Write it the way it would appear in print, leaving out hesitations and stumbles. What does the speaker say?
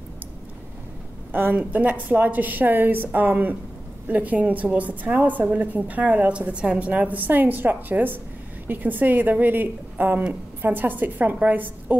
And the next slide just shows looking towards the tower, so we're looking parallel to the Thames now, the same structures. You can see the really fantastic front brace.